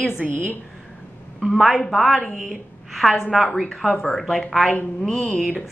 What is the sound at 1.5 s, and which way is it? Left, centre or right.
A woman's voice, centre.